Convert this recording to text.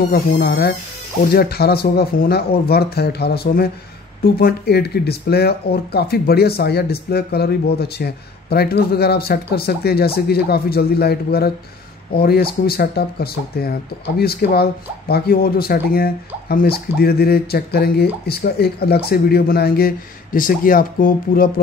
का फ़ोन आ रहा है और ये 1800 का फ़ोन है और वर्थ है 1800 में। 2.8 की डिस्प्ले है और काफ़ी बढ़िया साइज है, डिस्प्ले कलर भी बहुत अच्छे हैं। ब्राइटनेस वगैरह आप सेट कर सकते हैं, जैसे कि ये काफ़ी जल्दी लाइट वगैरह, और ये इसको भी सेट आप कर सकते हैं। तो अभी इसके बाद बाकी और जो सेटिंग है हम इसकी धीरे धीरे चेक करेंगे, इसका एक अलग से वीडियो बनाएंगे जिससे कि आपको पूरा।